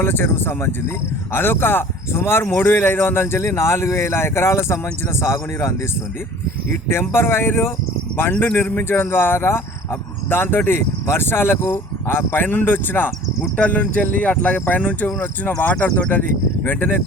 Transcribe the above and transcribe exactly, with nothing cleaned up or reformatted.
చెరువు సంబంధించింది. అదొక సుమారు మూడు వేల ఐదు వందల నుంచి వెళ్ళి నాలుగు వేల ఎకరాలకు సంబంధించిన సాగునీరు అందిస్తుంది. ఈ టెంపర్ వైరు బండు నిర్మించడం ద్వారా దాంతో వర్షాలకు ఆ పైనుండి వచ్చిన గుట్టల నుంచి వెళ్ళి, అట్లాగే పైనుంచి వచ్చిన వాటర్ తోటి అది వెంటనే.